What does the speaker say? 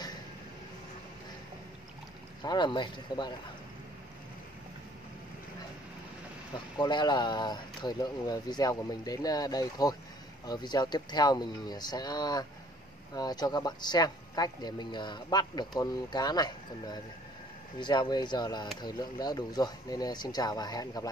Khá là mệt rồi các bạn ạ. Có lẽ là thời lượng video của mình đến đây thôi. Ở video tiếp theo mình sẽ cho các bạn xem cách để mình bắt được con cá này. Còn video bây giờ là thời lượng đã đủ rồi nên xin chào và hẹn gặp lại.